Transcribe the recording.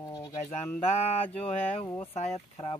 Guys अंडा जो है वो शायद खराब।